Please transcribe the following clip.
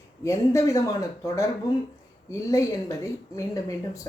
எந்த விதமான தொடர்பும் இல்லை என்பதை மீண்டும் மீண்டும்.